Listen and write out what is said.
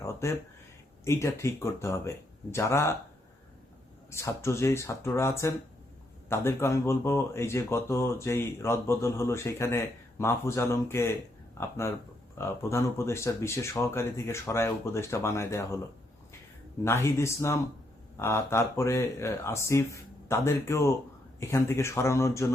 অতএব এইটা ঠিক করতে হবে। যারা যেই ছাত্ররা আছেন তাদেরকে আমি বলবো, এই যে গত যেই রদবদল হলো সেখানে মাহফুজ আলমকে আপনার প্রধান উপদেষ্টার বিশেষ সহকারী থেকে সরায় উপদেষ্টা বানায় দেওয়া হলো। নাহিদ ইসলাম, তারপরে আসিফ, তাদেরকেও এখান থেকে সরানোর জন্য।